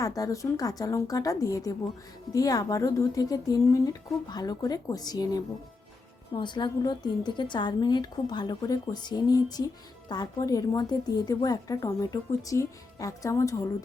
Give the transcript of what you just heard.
আদা রসুন কাঁচা লঙ্কাটা দিয়ে দেব। দিয়ে আবারও 2 থেকে 3 মিনিট খুব ভালো করে কষিয়ে নেব। মশলাগুলো 3 থেকে 4 মিনিট খুব ভালো করে কষিয়ে নিয়েছি। তারপর এর মধ্যে দিয়ে দেবো একটা টমেটো কুচি, 1 চামচ হলুদ।